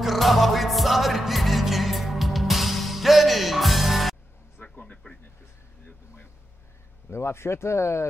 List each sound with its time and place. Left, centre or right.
0.0 s music: centre
4.6 s a sound: left
5.0 s speech: left
7.1 s speech: left